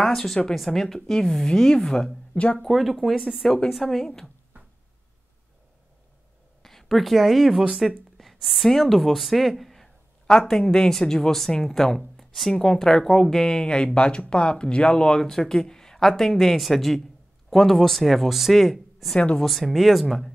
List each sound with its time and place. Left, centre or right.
0.0 s speech: centre
2.3 s speech: left
2.6 s speech: centre
6.6 s speech: centre
12.2 s a sound: centre
12.5 s speech: centre
19.1 s speech: centre
19.4 s speech: centre